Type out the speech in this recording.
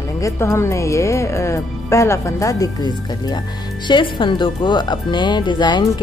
लेंगे। तो हमने ये पहला फंदा डिक्रीज कर लिया। शेष फंदों को अपने डिजाइन के।